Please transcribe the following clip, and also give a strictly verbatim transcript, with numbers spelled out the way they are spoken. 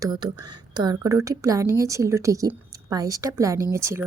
হতো। তরকা রুটি প্ল্যানিংয়ে ছিল ঠিকই, পায়েসটা প্ল্যানিংয়ে ছিল।